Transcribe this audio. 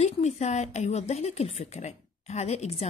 مثال يوضح لك الفكرة. هذا.